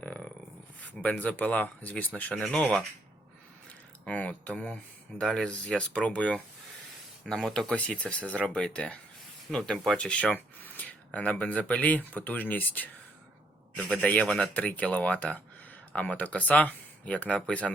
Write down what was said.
Бензопила, звісно, що не нова. От, тому далі я спробую на мотокосі це все зробити. Ну, тим паче, що на бензопилі потужність видає вона 3 кВт, а мотокоса, як написано.